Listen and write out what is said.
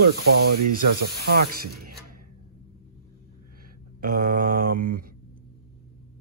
Qualities as epoxy.